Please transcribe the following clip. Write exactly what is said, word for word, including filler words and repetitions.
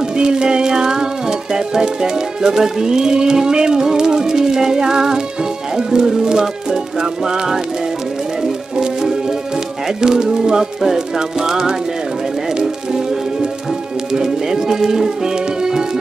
සිලයා සැපත ලොබ දීමෙමු සිලයා ඇදුරු අප සමාන වන රිසියේ ඇදුරු අප සමාන වන රිසියේ උගෙන ශිල්පේ.